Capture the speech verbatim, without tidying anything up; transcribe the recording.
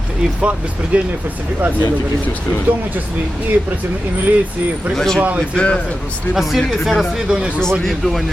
І факт безпредельної фальсифікації виборів, Я тільки хотів сказати. І в тому числі і працівники міліції прикривали цей Іде процес. Розслідування Наскільки це криміна- розслідування сьогодні? Розслідування.